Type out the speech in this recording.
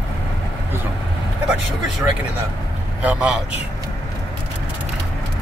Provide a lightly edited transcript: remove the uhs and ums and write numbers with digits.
Isn't it? How much sugar do you reckon in that? How much?